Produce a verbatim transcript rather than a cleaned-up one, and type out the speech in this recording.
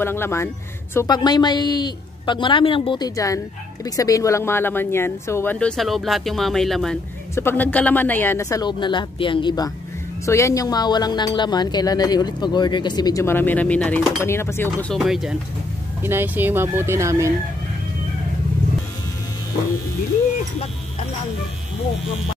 Walang laman. So pag may may pag marami ng bote dyan, ibig sabihin walang mga laman yan. So andun sa loob lahat yung mga may laman. So pag nagkalaman na yan, nasa loob na lahat yung iba. So yan yung mga walang nang laman, kailangan na rin ulit mag-order kasi medyo marami-rami na rin. So kanina pa si Ubo Summer dyan. Inayos niya yung mga bote namin. Bilis, mag, ano ang buhok ng